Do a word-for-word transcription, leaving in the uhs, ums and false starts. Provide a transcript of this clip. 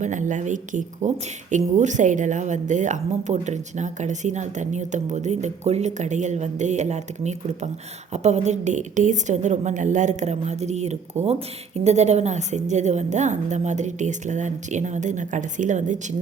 நல்லாவே கேட்கும். எங்கள் ஊர் சைடெல்லாம் வந்து அம்மம் போட்டுருந்துச்சின்னா கடைசி நாள் தண்ணி ஊற்றும் போது இந்த கொள்ளு கடையல் வந்து எல்லாத்துக்குமே கொடுப்பாங்க. அப்போ வந்து டே டேஸ்ட் வந்து ரொம்ப நல்லா இருக்கிற மாதிரி இருக்கும். இந்த தடவை நான் செஞ்சது வந்து அந்த மாதிரி டேஸ்ட்டில் தான் இருந்துச்சு. ஏன்னா வந்து நான் கடைசியில் வந்து சின்ன.